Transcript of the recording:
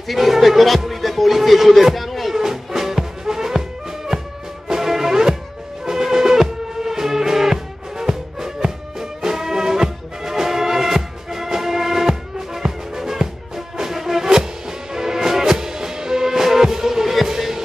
Inspectoratului de Poliție Județean Olt. Butonul este.